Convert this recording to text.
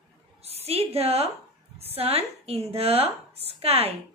See the sun in the sky.